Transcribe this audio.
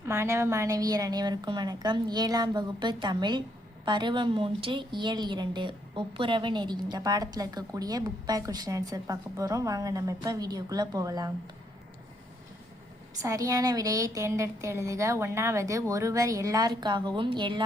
மாணவ மாணவியர் அனைவருக்கும் வணக்கம். ஏழாம் வகுப்பு தமிழ், பருவம் 3, இயல் 2, ஒப்புரவு நெறி. இந்த பாடத்தில் இருக்கக்கூடிய book back question answer பார்க்க போகிறோம். வாங்க, நம்ம இப்போ வீடியோக்குள்ளே போகலாம். சரியான விடையை தேர்ந்தெடுத்து எழுதுக. ஒன்றாவது, ஒருவர் எல்லாருக்காகவும்.